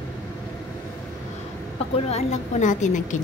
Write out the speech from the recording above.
Pakuluan lang po natin ng